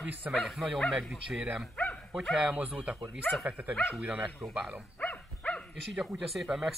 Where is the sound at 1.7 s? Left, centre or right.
Left.